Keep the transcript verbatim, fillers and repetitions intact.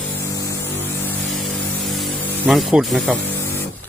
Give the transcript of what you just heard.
มังคุดนะครับ